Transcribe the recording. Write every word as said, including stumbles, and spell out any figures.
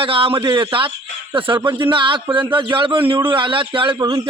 गावामध्ये येतात, तर सरपंचींना आजपर्यंत ज्यावेळेपासून निवडून आल्या त्यावेळेपासून.